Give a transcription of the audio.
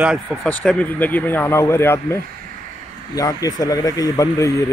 आज first time ज़िंदगी में यहाँ आना हुआ है रियाद में। यहाँ के ऐसा लग रहा है कि ये बन रही है।